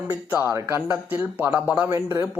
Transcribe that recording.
ஆரம்பித்தார். கண்டத்தில் படபடவென்று.